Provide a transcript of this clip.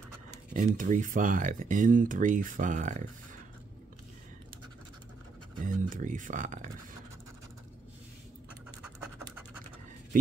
N35, N35, N35.